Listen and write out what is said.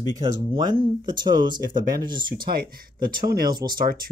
Because when the toes, if the bandage is too tight, the toenails will start to